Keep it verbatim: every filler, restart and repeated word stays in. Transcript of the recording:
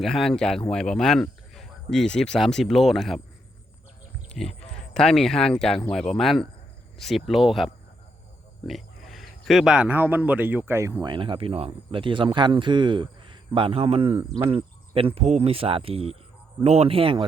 ก็ห่างจากห้วยประมาณ ยี่สิบสามสิบโลนะครับ นี่ทางนี้ห่างจากห้วยประมาณ สิบโลครับ นี่ คือบ้านเฮามันบ่ได้อยู่ไกลห้วยนะครับ พี่น้องและที่สำคัญคือบ้านเฮามันมันเป็นภูมิศาสตร์ที่โนนแห้งว่า